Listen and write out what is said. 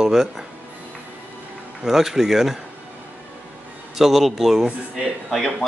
Little bit. I mean, it looks pretty good. It's a little blue. This is it. If I get one.